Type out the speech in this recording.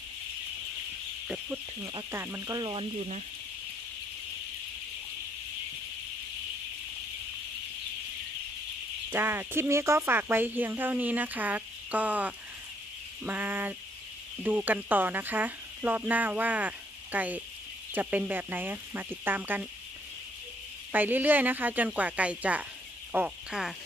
แต่พูดถึงอากาศมันก็ร้อนอยู่นะ จ้า คลิปนี้ก็ฝากไว้เพียงเท่านี้นะคะ ก็มาดูกันต่อนะคะ รอบหน้าว่าไก่จะเป็นแบบไหน มาติดตามกันไปเรื่อยๆนะคะ จนกว่าไก่จะออกค่ะ